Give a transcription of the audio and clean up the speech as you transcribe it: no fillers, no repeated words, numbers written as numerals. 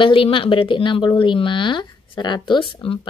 5 berarti 65, 140.